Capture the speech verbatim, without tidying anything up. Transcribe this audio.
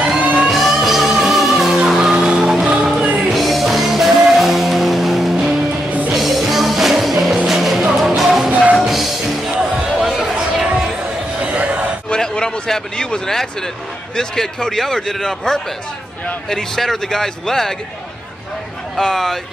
What, what almost happened to you was an accident. This kid, Cody Eller, did it on purpose. Yeah. And he shattered the guy's leg. Uh,